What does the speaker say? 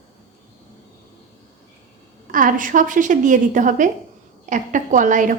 আর সব শেষে দিয়ে দিতে হবে একটা কলা।